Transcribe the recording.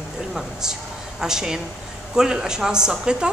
المغنيسيوم عشان كل الأشعة الساقطة.